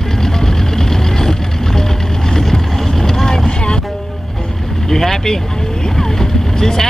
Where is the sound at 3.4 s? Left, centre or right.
Left.